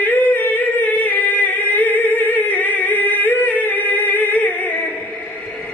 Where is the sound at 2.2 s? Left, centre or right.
Left.